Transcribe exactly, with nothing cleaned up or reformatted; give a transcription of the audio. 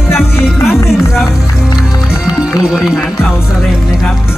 ดังอีกครั้งหนึ่งครับ ผู้บริหารเต่าสเรนนะครับ